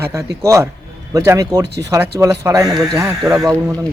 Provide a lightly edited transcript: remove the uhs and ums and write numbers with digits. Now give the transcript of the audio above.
হাতাহাতি কর। বলছে আমি করছি, সরাচ্ছি, বলে সরাই না। বলছে হ্যাঁ তোরা বাবুর মতন।